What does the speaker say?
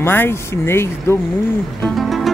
Mais chinês do mundo.